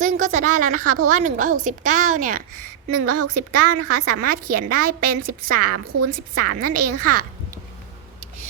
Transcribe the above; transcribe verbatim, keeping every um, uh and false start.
ซึ่งก็จะได้แล้วนะคะ เพราะว่า หนึ่งร้อยหกสิบเก้า เนี่ย หนึ่งร้อยหกสิบเก้า นะคะ สามารถเขียนได้เป็น สิบสาม คูณ สิบสาม นั่นเองค่ะ